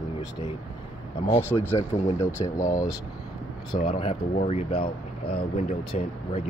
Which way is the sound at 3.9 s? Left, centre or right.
Left.